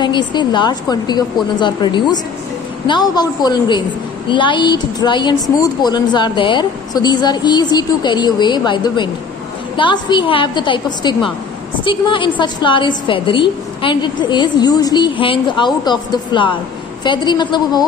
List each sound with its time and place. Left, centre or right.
0.0 s a woman's voice: centre